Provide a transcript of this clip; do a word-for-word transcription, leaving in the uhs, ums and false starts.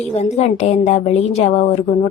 ಒಂದು ಗಂಟೆಯಿಂದ ಬೆಳಗಿನ ಜಾವವರೆಗೂ.